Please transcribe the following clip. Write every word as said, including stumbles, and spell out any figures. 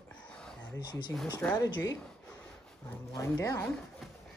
That is using her strategy. I'm lying down.